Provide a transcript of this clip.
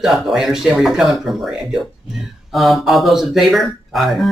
Thought, though. I understand where you're coming from, Marie, I do. All those in favor? Aye.